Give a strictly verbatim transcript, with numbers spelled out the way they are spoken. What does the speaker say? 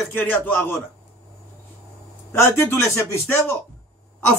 Ευκαιρία του αγώνα. Δηλαδή τι του λες, σε πιστεύω;